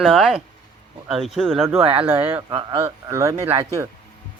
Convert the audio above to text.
เลย เอ่ยชื่อแล้วด้วยอะไรเออเลยไม่หลายชื่อ